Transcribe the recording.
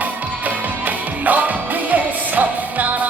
너 위해서.